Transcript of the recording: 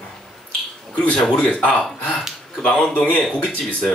그리고 잘 모르겠어요. 그 망원동에 고깃집 있어요.